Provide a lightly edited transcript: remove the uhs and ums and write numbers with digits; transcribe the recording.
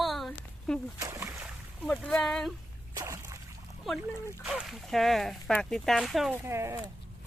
หมดแรง หมดแรง ค่ะ ฝากติดตามช่องค่ะ